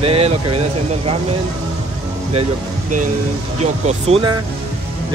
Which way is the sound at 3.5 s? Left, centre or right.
Centre.